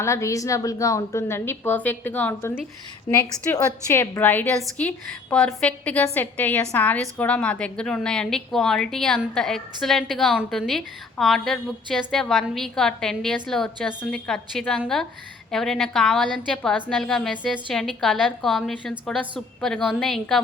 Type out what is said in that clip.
రీజనబుల్గా ఉంటుందండి, పర్ఫెక్ట్గా ఉంటుంది. నెక్స్ట్ వచ్చే బ్రైడల్స్కి పర్ఫెక్ట్గా సెట్ అయ్యే సారీస్ కూడా మా దగ్గర ఉన్నాయండి. క్వాలిటీ అంత ఎక్సలెంట్గా ఉంటుంది. ఆర్డర్ బుక్ చేస్తే 1 వీక్ are 10 డేస్లో వచ్చేస్తుంది ఖచ్చితంగా. ఎవరైనా కావాలంటే పర్సనల్గా మెసేజ్ చేయండి. కలర్ కాంబినేషన్స్ కూడా సూపర్గా ఉన్నాయి. ఇంకా.